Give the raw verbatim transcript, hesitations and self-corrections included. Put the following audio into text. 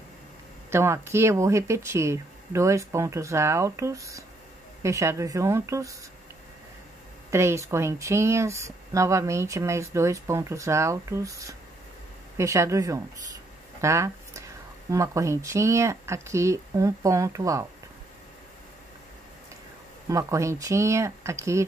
Então, aqui eu vou repetir dois pontos altos, fechados juntos, três correntinhas, novamente mais dois pontos altos, fechados juntos, tá? Uma correntinha, aqui um ponto alto. Uma correntinha, aqui.